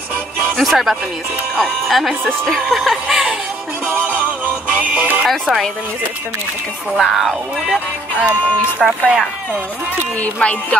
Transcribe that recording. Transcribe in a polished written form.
I'm sorry about the music. Oh, and my sister. I'm sorry, the music is loud. We stopped by at home to leave my